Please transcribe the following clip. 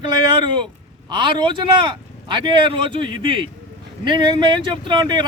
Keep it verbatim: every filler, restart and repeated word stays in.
అయ్యారు. ఆ రోజున అదే రోజు ఇది. మేము ఏం చెప్తున్నామంటే.